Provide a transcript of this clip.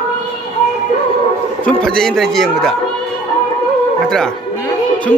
ꯁꯨꯝ ꯐꯖꯩ ꯅꯠꯇ꯭ꯔꯥ ꯌꯦꯡꯕꯗ? ꯅꯠꯇ꯭ꯔꯥ? ꯁꯨꯝ꯫